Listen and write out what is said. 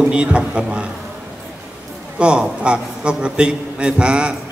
นี้ทำกันมา ก็ฝากต้องกระติกในฐานะ